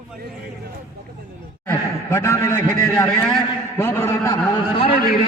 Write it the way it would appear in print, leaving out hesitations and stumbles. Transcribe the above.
وڈا میلہ کھیڈیا جا رہیا ہے۔ بہت بڑا دھنواد سارے ویراں۔